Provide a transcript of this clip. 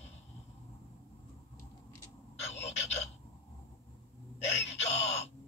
この方、援護。